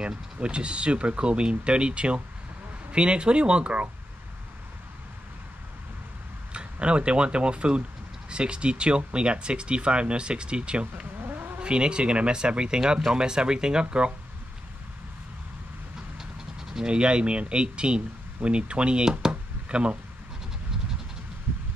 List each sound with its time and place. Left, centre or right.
0.0 s speech: right
6.5 s speech: right
16.2 s vehicle: centre
16.8 s speech: right